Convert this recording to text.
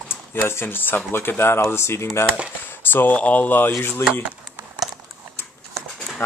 You guys can just have a look at that. I was just eating that. So I'll usually.